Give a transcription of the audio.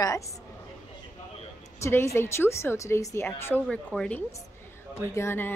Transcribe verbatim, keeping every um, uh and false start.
Us. Today's day two, so today's the actual recordings. We're gonna.